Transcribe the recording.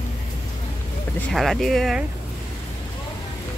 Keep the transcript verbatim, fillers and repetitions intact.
What is hella dear.